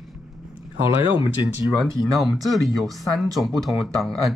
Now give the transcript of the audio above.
好，来到我们剪辑软体，那我们这里有三种不同的档案。